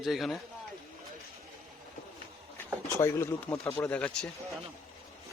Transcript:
যে এখানে ছয়গুলো তুলুক তোমার, তারপরে দেখাচ্ছি।